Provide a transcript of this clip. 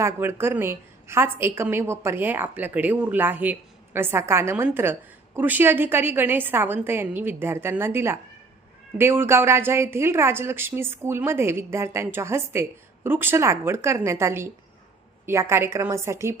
लागवड करणे हाच एकमेव पर्याय आपल्याकडे उरला आहे, असा कानमंत्र कृषी अधिकारी गणेश सावंत यांनी विद्यार्थ्यांना दिला. देऊळगाव राजा येथील राजलक्ष्मी स्कूलमध्ये विद्यार्थ्यांच्या हस्ते वृक्ष लागवड करण्यात आली. या कार्यक्रमासाठी.